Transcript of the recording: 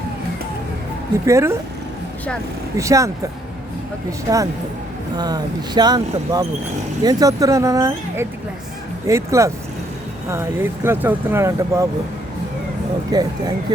నీ పేరు? విశాంత్. విశాంత్. విశాంత్, విశాంత్ బాబు ఏం చదువుతున్నా నాన్న? Eighth class. Eighth class. Eighth class చదువుతున్నాడంట Babu. Okay, thank you.